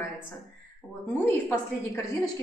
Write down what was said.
Вот. Ну и в последней корзиночке.